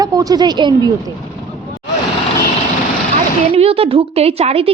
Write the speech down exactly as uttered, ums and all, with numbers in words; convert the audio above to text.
পৌঁছে যাই এনবিওতে। আর এনবিওতে ঢুকতেই চারিদিকে।